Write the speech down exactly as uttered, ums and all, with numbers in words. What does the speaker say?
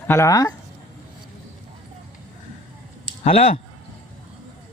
Hello hello.